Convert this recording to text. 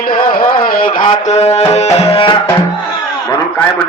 घात. म्हणून काय?